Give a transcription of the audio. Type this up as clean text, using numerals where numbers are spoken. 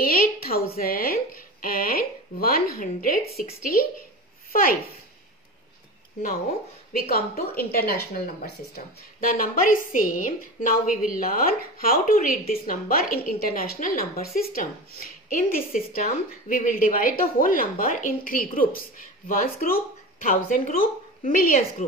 8,165. Now we come to international number system. The number is same. Now we will learn how to read this number in international number system. In this system, we will divide the whole number in three groups. Ones group, thousand group, millions group.